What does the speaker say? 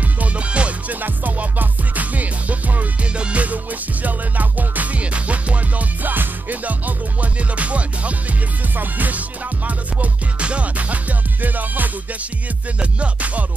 On the porch and I saw about six men with her in the middle when she's yelling, I want 10. With one on top and the other one in the front. I'm thinking since I'm here, shit, I might as well get done. I stepped in a huddle that she is in the nut puddle.